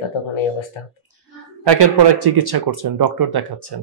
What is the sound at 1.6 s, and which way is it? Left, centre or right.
Speech, right.